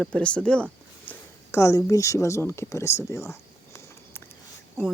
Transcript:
Пересадила, кали в більші вазонки пересадила.